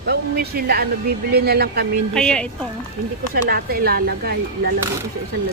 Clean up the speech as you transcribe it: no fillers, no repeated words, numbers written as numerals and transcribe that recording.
Pag umuwi sila, ano, bibili na lang kami. Kaya ito. Hindi ko sa lata ilalagay. Ilalagay ko sa isang.